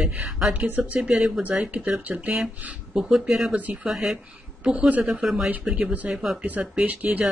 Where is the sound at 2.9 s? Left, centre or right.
Centre.